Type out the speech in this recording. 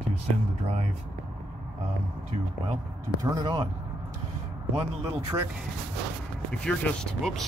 To send the drive to turn it on. One little trick, if you're just, whoops,